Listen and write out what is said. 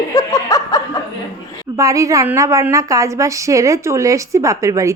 বাড়ির রান্না বান্না কাজ বাজ সেরে চলে এসেছি বাপের বাড়ি।